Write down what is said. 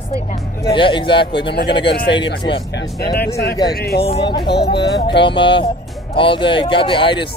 Sleep now. Yeah, exactly. Then we're gonna go to Stadium Swim. Exactly. You guys coma, coma. Coma, all day. Got the itis.